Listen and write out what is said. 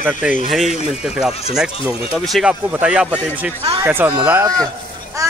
करते हैं यहीं, मिलते फिर आपसे नेक्स्ट व्लॉग में। तो अभिषेक आपको बताइए, आप बताइए अभिषेक कैसा मज़ा आया आपको?